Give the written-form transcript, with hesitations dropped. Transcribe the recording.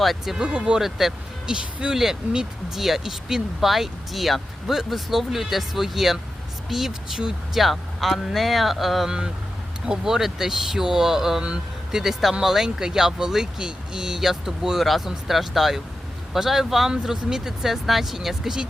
Ви говорите "Ich fühle mit dir, ich bin bei dir". Ви висловлюєте своє співчуття, а не говорите, що ти десь там маленька, я великий і я з тобою разом страждаю. Бажаю вам зрозуміти це значення. Скажіть.